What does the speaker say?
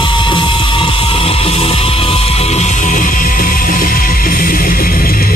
(no speech)